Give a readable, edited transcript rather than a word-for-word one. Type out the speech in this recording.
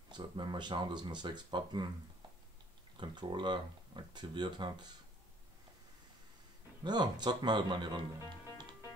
Sollten wir mal schauen, dass man 6 Button Controller aktiviert hat. Ja, zocken wir halt mal eine Runde.